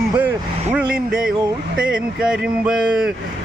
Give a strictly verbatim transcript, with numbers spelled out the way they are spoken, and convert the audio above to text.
ഉള്ളിന്റെ ഓട്ടേൻ കരിമ്പ്.